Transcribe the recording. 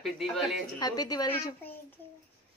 Happy Diwali. Happy Diwali.